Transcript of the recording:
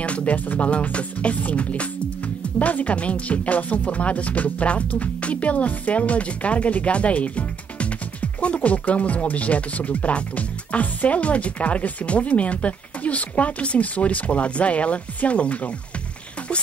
Destas balanças é simples. Basicamente, elas são formadas pelo prato e pela célula de carga ligada a ele. Quando colocamos um objeto sobre o prato, a célula de carga se movimenta e os quatro sensores colados a ela se alongam. Os